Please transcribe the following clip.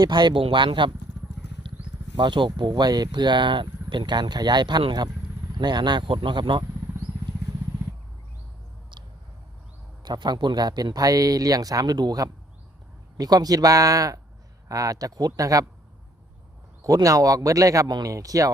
ไผ่บงหวานครับ บ่าวโชคปลูกไว้เพื่อเป็นการขยายพันธุ์ครับ ในอนาคตเนาะครับเนาะ ครับฟังพุ่นก็เป็นไผ่เลี้ยงสามฤดูครับ มีความคิดว่า จะขุดนะครับ ขุดเงาออกเบิดเลยครับหมองนี้เคี่ยว